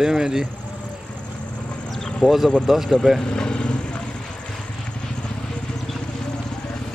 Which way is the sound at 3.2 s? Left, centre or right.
Centre.